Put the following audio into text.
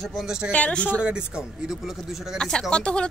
50 টাকা, 200 টাকা ডিসকাউন্ট, ঈদ উপলক্ষে 200 টাকা ডিসকাউন্ট। আচ্ছা, কত হলো?